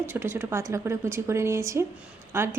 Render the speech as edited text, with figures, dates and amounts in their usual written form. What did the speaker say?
ছোটো ছোটো পাতলা করে কুচি করে নিয়েছি। আর।